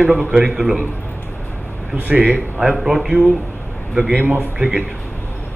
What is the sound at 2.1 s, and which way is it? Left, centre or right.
Speech, right.